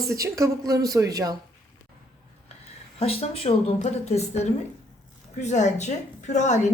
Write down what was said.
İçin kabuklarını soyacağım. Haşlamış olduğum patateslerimi güzelce püre haline